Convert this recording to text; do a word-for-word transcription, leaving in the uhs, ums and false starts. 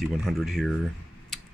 one hundred here.